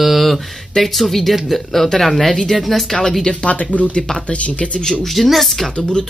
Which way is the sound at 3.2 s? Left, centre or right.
Left.